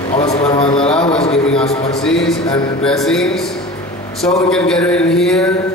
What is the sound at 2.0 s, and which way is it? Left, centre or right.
A man's voice, centre.